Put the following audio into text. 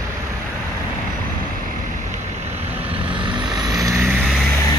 (no speech)